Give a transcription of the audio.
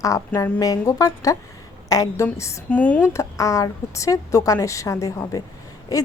আপনার ম্যাঙ্গো বারটা একদম স্মুথ আর হচ্ছে দোকানের স্বাদে হবে। এই।